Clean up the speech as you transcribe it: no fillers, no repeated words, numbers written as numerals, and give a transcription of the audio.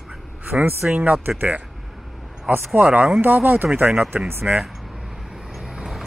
噴水になってて、あそこはラウンドアバウトみたいになってるんですね。